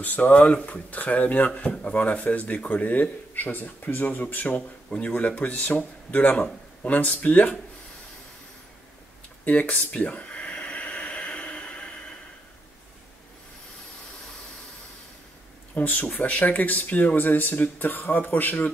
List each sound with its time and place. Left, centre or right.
0.0 s speech: left
9.4 s a sound: left
15.7 s speech: left